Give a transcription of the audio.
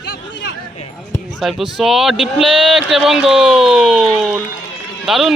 Saifur shot, deflect এবং গোল। দারুণ।